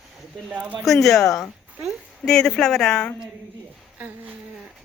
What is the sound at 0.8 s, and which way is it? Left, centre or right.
Speech, centre.